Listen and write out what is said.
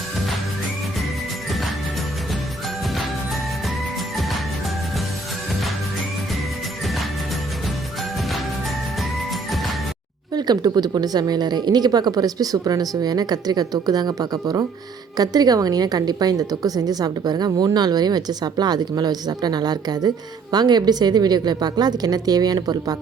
Welcome to புது பொண்ணு சமையலறை. இன்றைக்கி பார்க்க போகிற ரெசிபி சூப்பரான சுவையான கத்திரிக்காய் தொக்கு தாங்க பார்க்க போகிறோம். கத்திரிக்காய் வாங்கினீங்கன்னா கண்டிப்பாக இந்த தொக்கு செஞ்சு சாப்பிட்டு பாருங்கள். 3 நாள் வரையும் வச்சு சாப்பிடலாம். அதுக்கு மேலே வச்சு சாப்பிட்டா நல்லா இருக்காது. வாங்க எப்படி செய்து வீடியோக்களை பார்க்கலாம். அதுக்கு என்ன தேவையான பொருள் பார்க்கலாம்.